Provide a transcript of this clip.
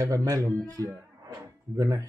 Have a melon here. We're gonna